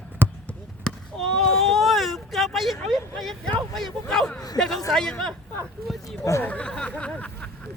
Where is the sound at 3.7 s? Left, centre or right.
Centre.